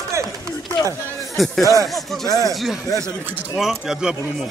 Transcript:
J'avais pris du 3-1, il y a 2-1 pour le moment.